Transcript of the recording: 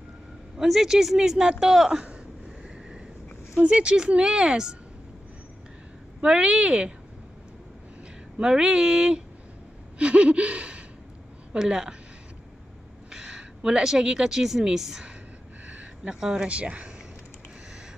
Unsay chismis na to? Unsay chismis? Marie! Marie! Wala. Wala siya gika chismis. Lakaw ra siya.